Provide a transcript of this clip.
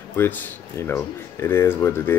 Which, you know, it is what it is.